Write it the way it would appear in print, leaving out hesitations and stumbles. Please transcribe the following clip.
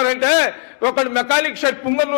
అంటే ఒకడు mechanic shed Punganur.